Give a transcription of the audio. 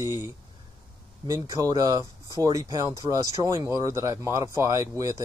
The Minn Kota 40-pound thrust trolling motor that I've modified with